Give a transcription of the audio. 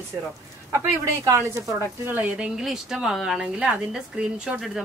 0. അപ്പൊ ഇവിടെ ഈ കാണിച്ച പ്രൊഡക്റ്റുകൾ ഏതെങ്കിലും ഇഷ്ടമാകുകയാണെങ്കിൽ അതിന്റെ സ്ക്രീൻഷോട്ട് എടുത്ത്.